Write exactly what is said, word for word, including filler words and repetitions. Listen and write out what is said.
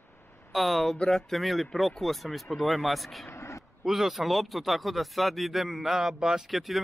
Ao, brate mili, prokuvao sam ispod ove maske. Uzeo sam loptu, tako da sad idem na basket, idem.